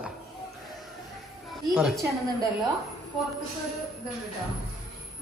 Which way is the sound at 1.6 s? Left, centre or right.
Centre.